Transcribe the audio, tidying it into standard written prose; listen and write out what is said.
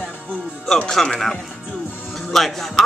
coming out. Like,